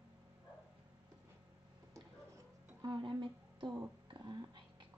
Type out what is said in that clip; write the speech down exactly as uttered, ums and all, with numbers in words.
Ahora me toca... Ay, qué